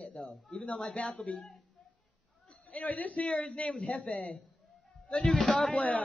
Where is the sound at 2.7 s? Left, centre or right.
Left.